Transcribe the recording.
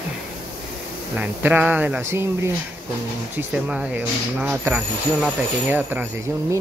La entrada de la cimbria con un sistema de una transición, una pequeña transición.